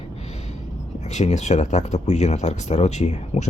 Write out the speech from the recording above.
Jak się nie sprzeda tak, to pójdzie na targ staroci. Muszę